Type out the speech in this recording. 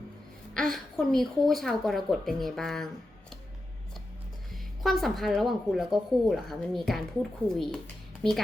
อ่ะ คนมีคู่ชาวกรกฎเป็นไงบ้าง ความสัมพันธ์ระหว่างคุณแล้วก็คู่เหรอคะ มันมีการพูดคุย มีการ